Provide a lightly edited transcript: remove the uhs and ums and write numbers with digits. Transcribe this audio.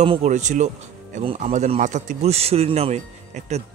করেছিল এবং আমাদের মাতা ত্রিপুরেশ্বরীর নামে একটা।